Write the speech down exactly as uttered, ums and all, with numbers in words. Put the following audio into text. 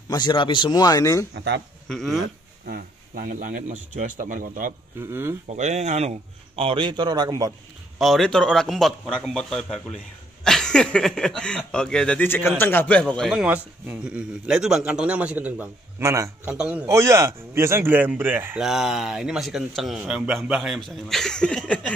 Masih rapi semua ini. Mantap. Mm-mm. Nah, langit-langit masih jos, top markotop. Mm-mm. Pokoknya nganu, ori tur ora kempot. Ori tur ora kempot. Ora kempot kaya bakule. Oke, jadi cek kenceng kabeh pokoknya. Kenceng, Mas. Hmm. Mm-mm. Lah itu, Bang, kantongnya masih kenceng, Bang. Mana? Kantong ini. Oh iya, biasanya glembreh. Lah, ini masih kenceng. Kayak mbah-mbah ya misalnya, Mas.